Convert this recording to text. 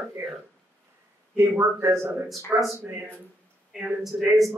Air. He worked as an expressman, and in today's